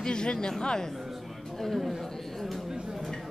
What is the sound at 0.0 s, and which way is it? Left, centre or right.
Speech, left.